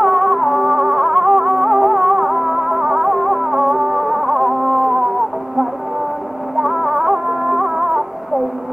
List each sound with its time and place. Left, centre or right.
0.0 s music: centre
0.7 s music: centre
2.8 s music: right
3.1 s music: centre
3.9 s music: centre
4.8 s music: right
6.5 s music: centre